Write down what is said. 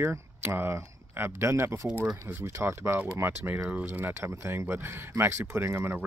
Here, I've done that before, as we talked about with my tomatoes and that type of thing, but I'm actually putting them in a